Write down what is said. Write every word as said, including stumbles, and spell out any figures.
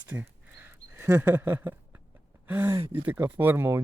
І така форма у.